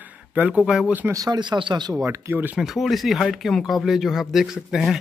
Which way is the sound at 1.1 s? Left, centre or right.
Right.